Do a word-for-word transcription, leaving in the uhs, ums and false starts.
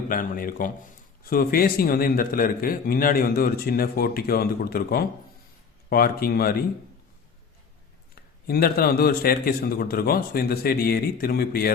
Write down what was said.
Plan பண்ணியிருக்கோம். So facing வந்து இந்த இடத்துல இருக்குது. முன்னாடி வந்து ஒரு சின்ன போர்ட்டிக்கோ வந்து கொடுத்துருக்கோம், பார்க்கிங் மாதிரி. இந்த இடத்துல வந்து ஒரு ஸ்டேர் கேஸ் வந்து கொடுத்துருக்கோம். ஸோ இந்த சைடு ஏறி திரும்ப இப்படி.